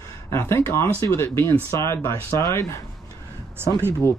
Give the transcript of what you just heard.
And I think honestly, with it being side by side, some people will